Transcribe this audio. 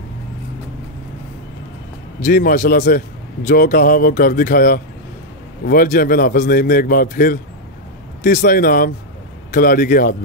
जी माशाल्लाह से जो कहा वो कर दिखाया। वर्ल्ड चैम्पियन हाफिज़ नईम ने एक बार फिर तीसरा इनाम खिलाड़ी के हाथ में।